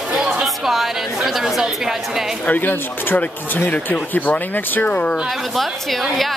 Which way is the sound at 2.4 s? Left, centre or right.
Left.